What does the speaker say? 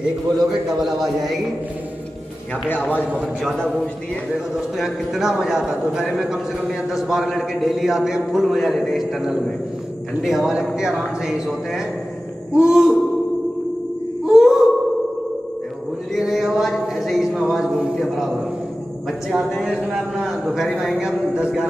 एक बोलोगे डबल आवाज़ आएगी। यहाँ पे आवाज़ बहुत ज़्यादा गूंजती है। देखो दोस्तों यहाँ कितना मज़ा आता है। दोपहर में कम से कम यहाँ 10-12 लड़के डेली आते हैं, फुल मज़ा लेते हैं इस टनल में। ठंडी हवा लगती है, आराम से यहीं सोते हैं। देखो गूंज रही है नहीं आवाज़, ऐसे ही इसमें आवाज़ गूंजती है बराबर। बच्चे आते हैं इसमें अपना दोपहर में आएंगे हम 10-11।